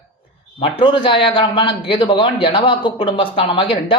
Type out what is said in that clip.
மற்றொரு சாயாகிரகமான கேது பகவான் ஜனவாக்கு குடும்பஸ்தானமாகி 2ஆம்